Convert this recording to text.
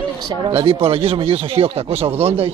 Δηλαδή υπολογίζουμε γύρω στο 1880.